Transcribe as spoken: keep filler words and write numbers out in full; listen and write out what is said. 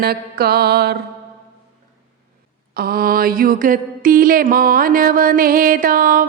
ക്കാർ. ആ യുഗത്തിലെ മാനവ നേതാവ്.